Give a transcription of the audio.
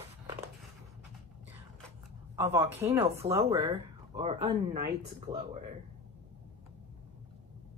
A volcano flower or a night glower?